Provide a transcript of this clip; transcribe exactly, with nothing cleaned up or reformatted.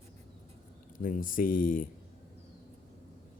หนึ่งสี่